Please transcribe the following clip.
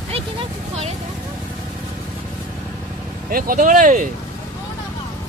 এ কত করে?